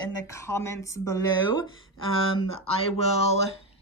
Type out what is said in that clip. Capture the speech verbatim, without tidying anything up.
In the comments below. Um, I will